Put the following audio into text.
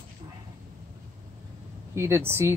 Heated seats.